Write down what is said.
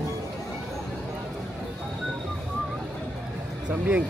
También.